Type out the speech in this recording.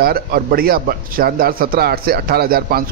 और बढ़िया शानदार 17,800 से 18,500।